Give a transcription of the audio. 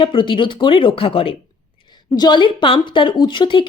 প্রতিরোধ করে রক্ষা করে। জলের পাম্প তার উৎস থেকে।